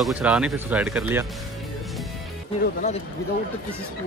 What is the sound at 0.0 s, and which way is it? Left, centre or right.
Speech, centre.